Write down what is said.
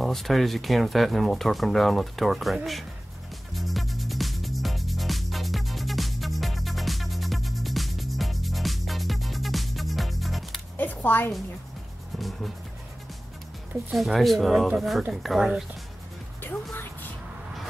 All as tight as you can with that, and then we'll torque them down with the torque wrench. It's quiet in here. Mm-hmm. It's nice with all the freaking cars. Too much.